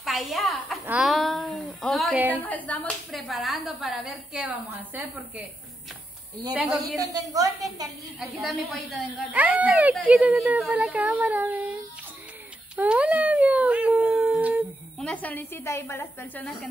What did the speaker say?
Para allá. Ah, ok. No, ahorita nos estamos preparando para ver qué vamos a hacer porque Y el pollito de engorde está listo. Aquí está mi pollito de engorde. Ay, aquí está para la cámara, ve. Hola, mi amor. Una sonrisita ahí para las personas que